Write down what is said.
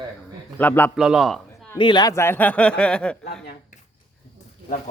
ลับๆ ล่อๆ นี่แหละสายลับ ลับหยัง ลับ